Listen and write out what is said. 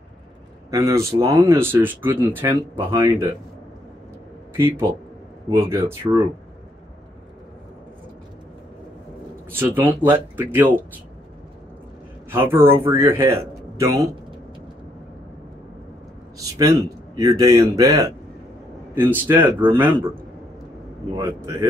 And as long as there's good intent behind it, people will get through. So don't let the guilt hover over your head. Don't spend your day in bed. Instead, remember what the